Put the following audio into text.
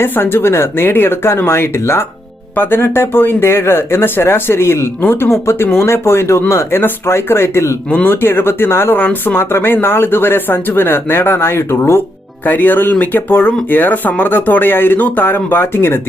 സഞ്ജുവിന് നേടിയെടുക്കാനുമായിട്ടില്ല. 18.7 എന്ന ശരാശരിയിൽ 133.1 എന്ന സ്ട്രൈക്ക് റേറ്റിൽ 374 റൺസ് മാത്രമേ നാളിതുവരെ സഞ്ജുവിന് നേടാനായിട്ടുള്ളൂ. കരിയറിൽ മിക്കപ്പോഴും ഏറെ സമ്മർദ്ദത്തോടെയായിരുന്നു താരം ബാറ്റിംഗിനെത്തി.